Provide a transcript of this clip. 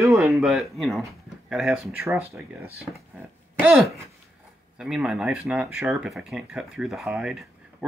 Doing, but you know, gotta have some trust, I guess. Does that mean my knife's not sharp if I can't cut through the hide? Or